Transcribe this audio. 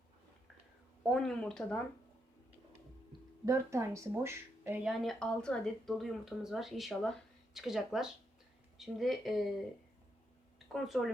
10 yumurtadan 4 tanesi boş. Yani 6 adet dolu yumurtamız var. İnşallah çıkacaklar. Şimdi kontrolü.